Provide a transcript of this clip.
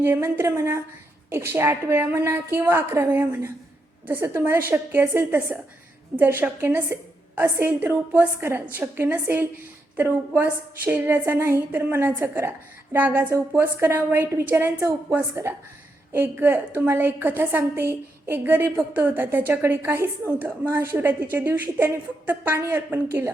मंत्र म्हणा, 108 वेळा म्हणा किंवा 11 वेळा म्हणा, जसं तुम्हाला शक्य असेल तसं. जर शक्य असेल तर उपवास करा, शक्य नसेल तर उपवास शरीराचा नाही तर मनाचा करा. रागाचा उपवास करा, वाईट विचारांचा उपवास करा. तुम्हाला एक कथा सांगते. एक गरीब भक्त होता, त्याच्याकडे काहीच नव्हतं. महाशिवरात्रीच्या दिवशी त्याने फक्त पाणी अर्पण केलं.